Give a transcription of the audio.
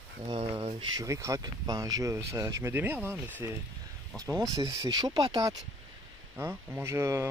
Je suis ric-rac. Enfin, je me démerde, hein, mais c'est. En ce moment, c'est chaud patate. Hein, on mange.